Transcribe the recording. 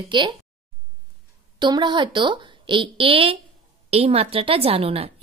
তোমরা হয়তো এই এ এই মাত্রাটা জানো না।